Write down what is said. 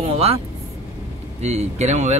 Cómo va. Y queremos ver.